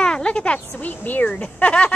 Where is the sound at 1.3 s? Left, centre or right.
Left.